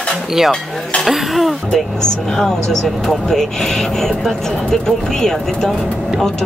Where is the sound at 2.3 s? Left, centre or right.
Centre.